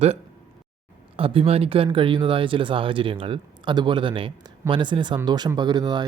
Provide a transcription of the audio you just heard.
അഭിമാനിക്കാൻ കഴിയുന്നതായ ചില സാഹചര്യങ്ങൾ, അതുപോലെ തന്നെ മനസ്സിന് സന്തോഷം പകരുന്നതായ.